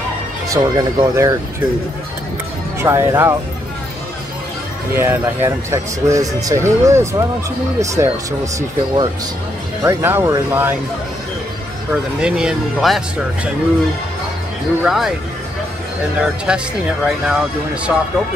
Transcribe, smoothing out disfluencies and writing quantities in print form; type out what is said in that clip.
So we're going to go there to try it out. And I had him text Liz and say, hey Liz, why don't you meet us there? So we'll see if it works. Right now we're in line for the Minion Blaster. It's a new ride, and they're testing it right now, doing a soft opening.